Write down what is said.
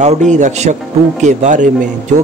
Rowdy रक्षक 2 के बारे में, जो।